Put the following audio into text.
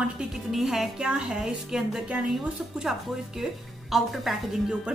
Quantity कितनी है, क्या है इसके अंदर, क्या नहीं, वो सब कुछ आपको इसके आउटर पैकेजिंग के ऊपर।